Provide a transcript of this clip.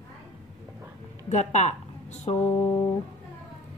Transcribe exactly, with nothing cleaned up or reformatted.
gata. So,